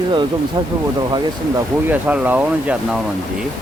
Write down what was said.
좀 살펴보도록 하겠습니다. 고기가 잘 나오는지 안 나오는지.